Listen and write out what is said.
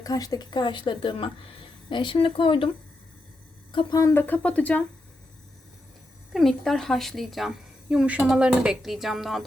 Kaç dakika haşladığımı. Şimdi koydum. Kapağını da kapatacağım. Bir miktar haşlayacağım. Yumuşamalarını bekleyeceğim daha.